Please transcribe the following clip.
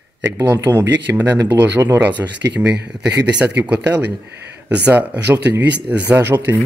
Як було на тому об'єкті, мене не було жодного разу. Скільки ми таких десятків котелень за жовтень.